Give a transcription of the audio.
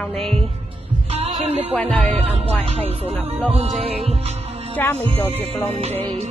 Brownie, Kinder Bueno and White Hazelnut Blondie, Jammy Dodger Blondie.